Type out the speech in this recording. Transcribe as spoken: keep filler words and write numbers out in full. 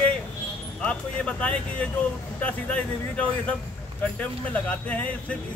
आपको ये बताएं कि ये जो उल्टा सीधा रिव्यू और ये सब कंटेम्प्ट में लगाते हैं, सिर्फ।